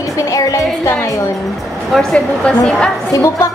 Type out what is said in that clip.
Philippine Airlines ka ngayon. Or Cebu Pacific. Ah, Cebu.